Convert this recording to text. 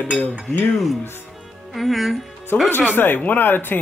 The views. So what you say? 1 out of 10.